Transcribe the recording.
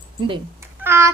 Hindi.